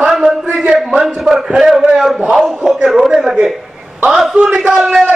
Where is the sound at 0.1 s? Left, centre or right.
Centre.